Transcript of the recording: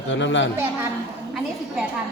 ตัวน้ำร้าน 18 อัน อันนี้ 18 อัน